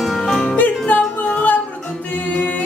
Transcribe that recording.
E não me lembro de ti.